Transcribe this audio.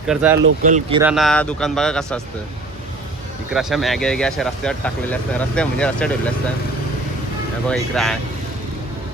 इकडचा लोकल किराणा दुकान बघा कसं असतं. इकडं अशा मॅग्या वॅग्या अशा रस्त्यावर टाकलेल्या असतात. रस्त्या म्हणजे रस्त्यावर ठेवलेल्या असतात. हे बघा, इकडं आहे.